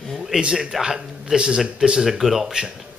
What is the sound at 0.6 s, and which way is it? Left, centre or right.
Speech, centre.